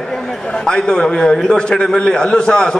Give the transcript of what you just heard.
ಆಯಿತು indoor stadium ಅಲ್ಲಿ, ಅಲ್ಲೂ ಸಹ.